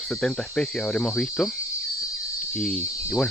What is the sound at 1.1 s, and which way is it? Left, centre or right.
Speech, centre.